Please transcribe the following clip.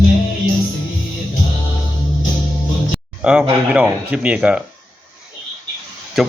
อ้าว พ่อแม่พี่น้อง คลิปนี้ก็